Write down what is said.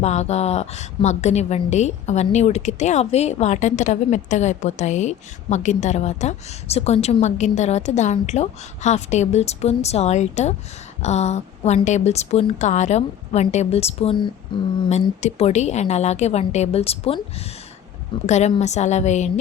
బాగా మగ్గనివ్వండి. అవన్నీ ఉడికితే అవే వాటంతట అవే మెత్తగా అయిపోతాయి మగ్గిన తర్వాత. సో కొంచెం మగ్గిన తర్వాత దాంట్లో half table spoon salt, 1 table spoon కారం, 1 టేబుల్ స్పూన్ మెంతి పొడి అండ్ అలాగే 1 టేబుల్ స్పూన్ గరం మసాలా వేయండి.